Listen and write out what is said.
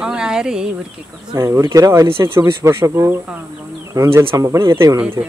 आएर यहीँ हुर्केको। ए, हुर्केर अहिले चाहिँ 24 वर्षको हुन्जेलसम्म पनि यतै हुनुहुन्थ्यो।